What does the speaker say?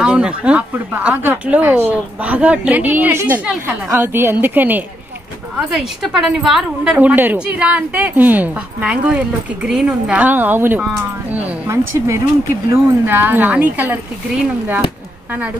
అవును, అప్పుడు బాగా అప్పట్లో బాగా ట్రెడిషనల్ అది, అందుకనే బాగా ఇష్టపడని వారు ఉండరు. ఉండరు. చీర అంటే మ్యాంగో ఎల్లోకి గ్రీన్ ఉందా, అవును, మంచి మెరూన్ కి బ్లూ ఉందా, రాణి కలర్ కి గ్రీన్ ఉందా అని.